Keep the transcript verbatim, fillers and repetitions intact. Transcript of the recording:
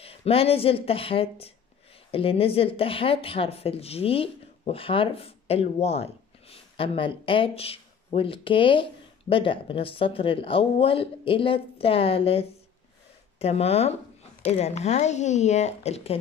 ما نزل تحت، اللي نزل تحت حرف ال G وحرف ال Y، أما ال H وال K بدأ من السطر الأول إلى الثالث. تمام؟ إذا هاي هي الكلمة.